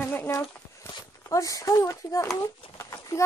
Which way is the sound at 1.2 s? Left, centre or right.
Left.